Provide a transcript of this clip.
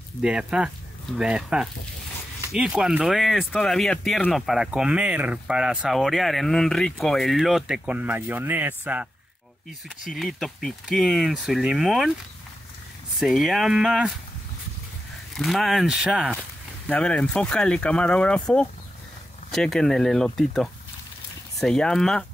Defa, defa. Y cuando es todavía tierno para comer, para saborear en un rico elote con mayonesa y su chilito piquín, su limón, se llama mancha. A ver, enfócale, camarógrafo. Chequen el elotito. Se llama